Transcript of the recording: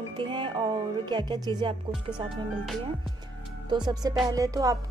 मिलती हैं और क्या क्या चीज़ें आपको उसके साथ में मिलती हैं। तो सबसे पहले तो आप।